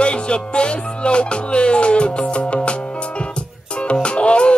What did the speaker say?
Raise your fist, low clips. Oh.